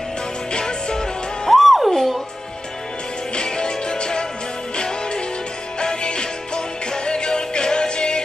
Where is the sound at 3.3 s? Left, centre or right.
Left.